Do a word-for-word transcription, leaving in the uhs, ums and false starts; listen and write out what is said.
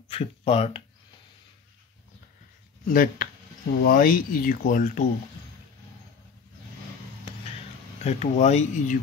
Fifth part, let y is equal to let y is.